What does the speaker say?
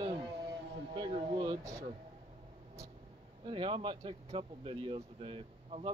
Some bigger woods, so anyhow, I might take a couple videos today. I love